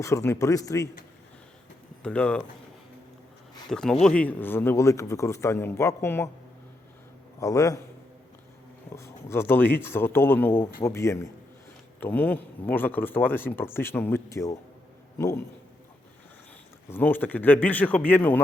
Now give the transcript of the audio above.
Буферний пристрій для технологій з невеликим використанням вакуума, але заздалегідь заготовленого в об'ємі. Тому можна користуватися їм практично миттєво. Ну, знову ж таки, для більших об'ємів у нас.